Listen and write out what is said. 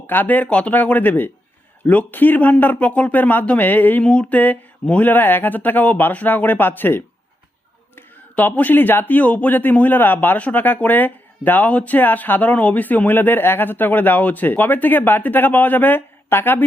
কাদের কত টাকা করে দেবে? লক্ষ্মীর ভাণ্ডার প্রকল্পের মাধ্যমে এই মুহূর্তে মহিলারা 1000 টাকা ও 1200 টাকা করে পাচ্ছে। তপশিলি জাতি ও উপজাতি মহিলারা 1200 টাকা করে দেওয়া হচ্ছে, আর সাধারণ ওবিসি ও মহিলাদের 1000 টাকা করে দেওয়া হচ্ছে। কবে থেকে বাড়তি টাকা পাওয়া যাবে? টাকা?